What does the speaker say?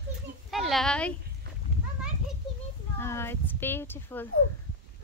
Hello. Oh, it's beautiful.